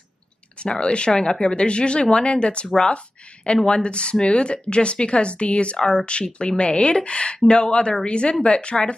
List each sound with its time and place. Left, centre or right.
0.6 s speech: left